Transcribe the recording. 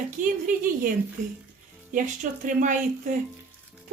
Такі інгредієнти. Якщо тримаєте.